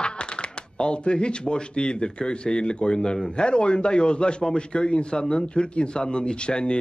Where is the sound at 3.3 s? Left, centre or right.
Left.